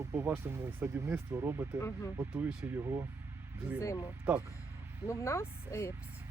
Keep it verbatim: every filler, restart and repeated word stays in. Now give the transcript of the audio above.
По вашому садівництву робите, Угу. готуючи його в зиму? Зиму. Так. Ну, в нас е,